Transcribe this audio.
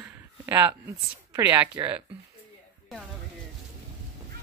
Yeah, it's pretty accurate.